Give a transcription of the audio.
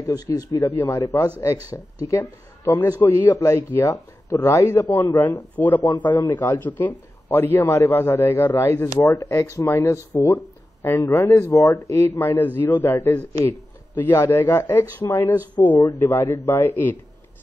कि उसकी स्पीड अभी हमारे पास x है, ठीक है। तो हमने इसको यही अप्लाई किया, तो rise upon run 4/5 हम निकाल चुके हैं और ये हमारे पास आ जाएगा rise is what x minus 4 and run is what 8 minus 0 that is 8। तो ये आ जाएगा x minus 4 divided by 8।